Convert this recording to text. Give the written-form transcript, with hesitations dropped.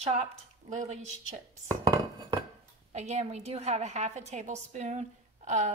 Chopped Lily's chips. Again, we do have a half a tablespoon of